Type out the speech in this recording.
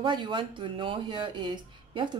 What you want to know here is you have to